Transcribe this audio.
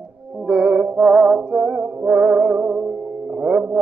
De față fără.